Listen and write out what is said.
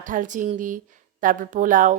কাঁঠাল চিংড়ি, তারপর পোলাও।